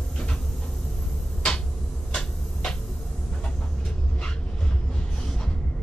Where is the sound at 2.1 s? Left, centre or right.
Centre.